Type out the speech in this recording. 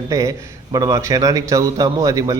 అంటే మనం ఆ క్షణానికి చదువుతాము, అది మళ్ళీ.